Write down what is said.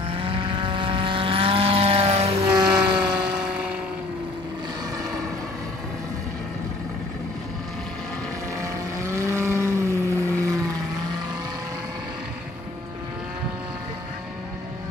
(no speech)